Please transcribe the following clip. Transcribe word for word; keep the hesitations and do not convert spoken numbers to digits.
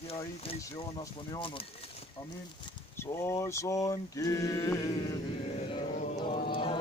Και αεί και εις αιώνας των αιώνων. Αμήν. Σώσον Κύριε.